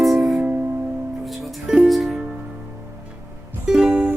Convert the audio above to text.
Chcę, wróć, bo tęsknię.